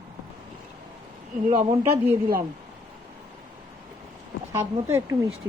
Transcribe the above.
লবণটা দিয়ে দিলাম, স্বাদ মতো একটু মিষ্টি।